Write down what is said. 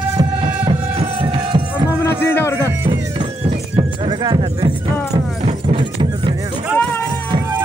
मोमना change और।